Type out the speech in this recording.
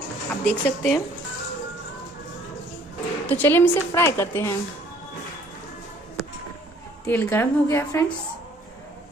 आप देख सकते हैं। तो चलिए हम इसे फ्राई करते हैं। तेल गर्म हो गया फ्रेंड्स।